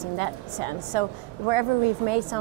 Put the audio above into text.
In that sense. So wherever we've made some